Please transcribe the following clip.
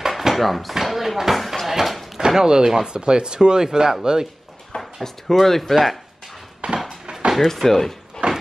Drums. Lily wants to play. I know Lily wants to play. It's too early for that, Lily. It's too early for that. You're silly.